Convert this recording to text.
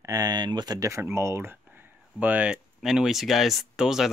and with a different mold. But anyways, you guys, those are the